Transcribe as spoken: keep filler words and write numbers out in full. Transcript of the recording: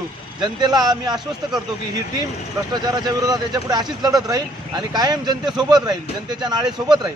जनतेला आम्ही आश्वस्त करतो की ही टीम भ्रष्टाचाराच्या विरोधात याच्यापुढे अशीच लढत राहील आणि कायम जनतेसोबत राहील, जनतेच्या नाळेसोबत राहील.